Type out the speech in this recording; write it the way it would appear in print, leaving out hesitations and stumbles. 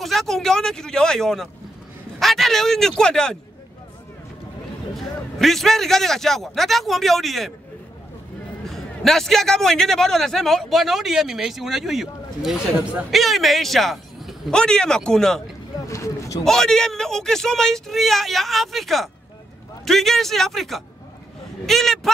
Zako ungeona kitu hujawahi ona. Hata leo ingekuwa ndani. Respect Rigathi Gachagua. Nataka kuambia ODM. Nasikia kama wengine bado wanasema bwana ODM imeisha. Unajua hiyo? Imeisha kabisa. Hiyo imeisha. ODM hakuna. ODM ukisoma history ya Afrika. Tuingie history ya Afrika. Ile.